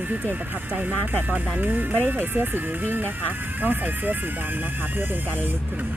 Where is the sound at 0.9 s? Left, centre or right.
Left.